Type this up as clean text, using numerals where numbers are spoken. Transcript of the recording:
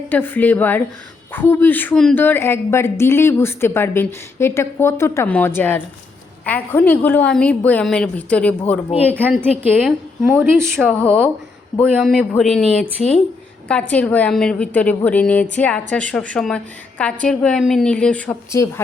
একটা ফ্লেভার খুবই সুন্দর, একবার দিলেই বুঝতে পারবেন এটা কতটা মজার। এখন এগুলো আমি বয়ামের ভিতরে ভরবো। এখান থেকে মরিচ সহ বয়ামে ভরে নিয়েছি, কাচের বয়ামের ভিতরে ভরে নিয়েছি। আচার সব সময় কাচের বয়ামে নিলে সবচেয়ে ভালো।